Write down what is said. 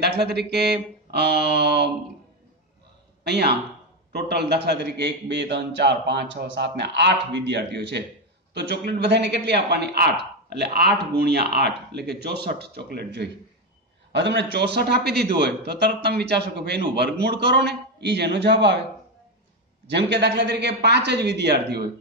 દાખલા તરીકે અહીંયા ટોટલ દાખલા તરીકે 1, 2, 3, 4, 5, 6, 7 ને 8 વિદ્યાર્થીઓ છે, તો ચોકલેટ બધાને કેટલી આપવાની? 8. એટલે 8 ગુણ્યા 8 એટલે કે 64 ચોકલેટ જોઈએ. હવે તમને 64 આપી દીધું હોય તો તરત તમે વિચારશો કે ભાઈ એનું વર્ગમૂળ કરો ને એ જ એનો જવાબ આવે. જેમ કે દાખલા તરીકે 5 જ વિદ્યાર્થી હોય.